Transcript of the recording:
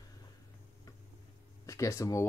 Let's get some more.